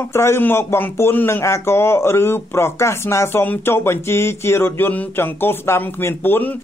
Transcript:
ត្រូវមកបង់ពន្ធនិងអាករ ឬប្រកាសស្នើសុំចុះបញ្ជីជារថយន្តចង្កូតស្ដាំគ្មានពន្ធ។